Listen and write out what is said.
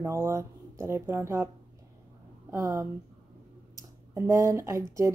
Granola that I put on top. And then I did